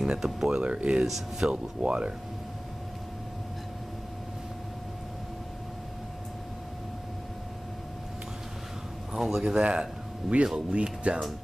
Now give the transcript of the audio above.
That the boiler is filled with water. Oh, look at that. We have a leak down.